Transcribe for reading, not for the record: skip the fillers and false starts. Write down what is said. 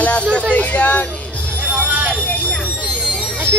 আস্তে আস্তে এগিয়ে যান।